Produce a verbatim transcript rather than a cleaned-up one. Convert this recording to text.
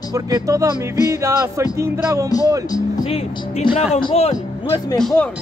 Porque toda mi vida soy Team Dragon Ball. Sí, Team Dragon Ball no es mejor.